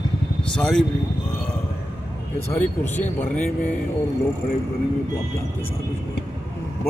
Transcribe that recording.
ये सारी कुर्सियाँ भरने में और लोग खड़े करने में तो आप जानते हैं सारा कुछ हुआ।